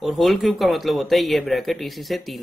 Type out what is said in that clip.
और whole cube का मतलब होता है ये ब्रैकेट इसी से 3।